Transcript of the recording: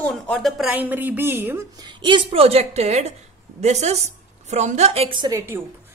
Or the primary beam is projected. This is from the X-ray tube.